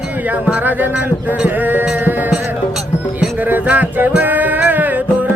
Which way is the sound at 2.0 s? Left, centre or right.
Right.